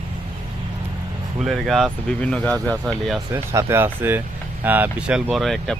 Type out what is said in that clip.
ফুলের গাছ, বিভিন্ন গাছ গাছালি আছে, সাথে আছে বিশাল বড় একটা।